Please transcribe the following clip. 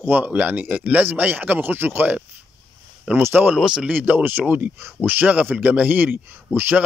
يعني لازم اي حكم يخش يخاف. المستوى اللي وصل ليه الدوري السعودي والشغف الجماهيري والشغف.